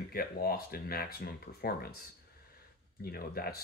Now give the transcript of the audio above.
Get lost in maximum performance. You know, that's